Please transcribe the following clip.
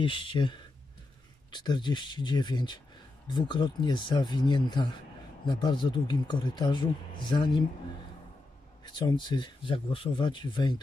249 dwukrotnie zawinięta na bardzo długim korytarzu, zanim chcący zagłosować wejdą.